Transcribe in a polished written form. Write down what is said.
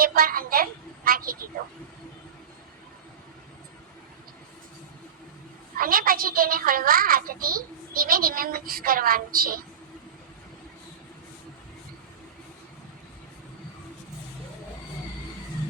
પણ અંદર નાખી દીધો અને પછી તેને હળવા હાથથી ધીમે ધીમે મિક્સ કરવાનું છે.